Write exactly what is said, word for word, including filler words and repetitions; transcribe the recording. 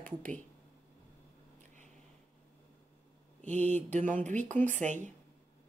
Poupée. Et demande-lui conseil.